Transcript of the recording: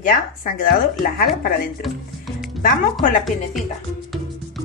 Ya se han quedado las alas para adentro. Vamos con las piernecitas.